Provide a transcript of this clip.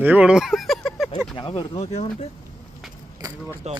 നീ പോണു. ഞങ്ങൾ വെറുതെ നോക്കിയാ പറഞ്ഞിട്ട്.